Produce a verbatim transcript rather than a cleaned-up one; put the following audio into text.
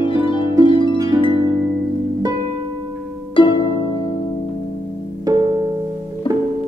(no speech)